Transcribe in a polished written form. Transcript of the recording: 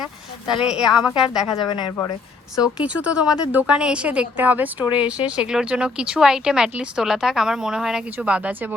তাহলে আমাকে আর দেখা যাবে না এরপরে। সো কিছু তো তোমাদের দোকানে এসে দেখতে হবে, স্টোরে এসে, সেগুলোর জন্য কিছু item at least তোলা থাক। আমার মনে হয় না কিছু বাদ আছে।